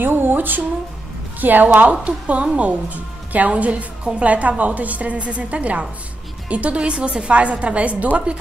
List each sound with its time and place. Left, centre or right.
0.0 s speech: right